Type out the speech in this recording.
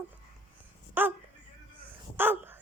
Al. Al.